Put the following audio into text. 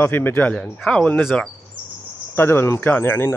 ما في مجال يعني. نحاول نزرع قدر الإمكان يعني.